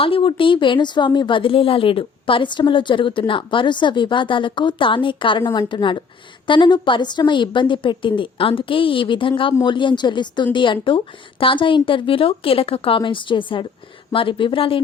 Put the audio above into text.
టాలీవుడ్ని వేణుస్వామి వదిలేలా లేడు. పరిశ్రమలో జరుగుతున్న వరుస వివాదాలకు తానే కారణమంటున్నాడు. తనను పరిశ్రమ ఇబ్బంది పెట్టింది, అందుకే ఈ విధంగా మూల్యం చెల్లిస్తుంది అంటూ తాజా ఇంటర్వ్యూలో కీలక కామెంట్స్ చేశాడు. మరి వివరాలు.